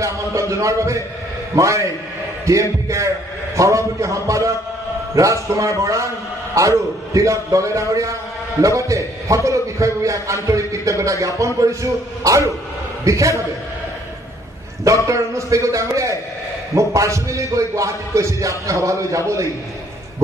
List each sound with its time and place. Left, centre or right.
0.0 s a man's voice: right
7.2 s a man's voice: right
15.0 s a man's voice: right